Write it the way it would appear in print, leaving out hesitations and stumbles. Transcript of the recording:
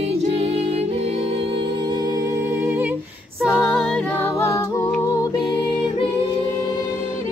Injili, sana wahubiri.